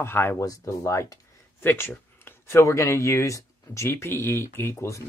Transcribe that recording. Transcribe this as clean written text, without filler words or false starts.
High was the light fixture? So we're going to use GPE equals